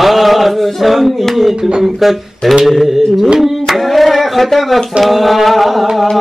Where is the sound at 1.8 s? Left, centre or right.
Centre.